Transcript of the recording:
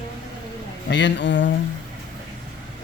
Ayan oh.